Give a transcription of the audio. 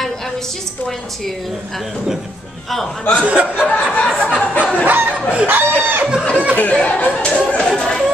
I was just going to. Yeah, let him finish. Oh, I'm sorry.